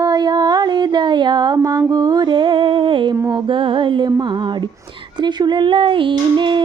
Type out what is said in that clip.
દયાળ દયા માંગુ રે મોગલ માડી. ત્રિશુલ લઈને.